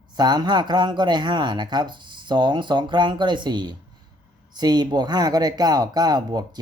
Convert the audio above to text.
3 5 ครั้งก็ได้5นะครับ2 2 ครั้งก็ได้4 4บวก5ก็ได้9 9บวก